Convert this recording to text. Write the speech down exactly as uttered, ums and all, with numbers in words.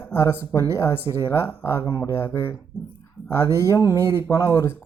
அரசு பள்ளி ஆசிரியராக ஆக முடியாது. அதையும் மீறி போனால் ஒரு.